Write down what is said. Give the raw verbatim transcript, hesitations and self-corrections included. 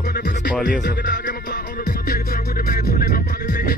Бесполезно.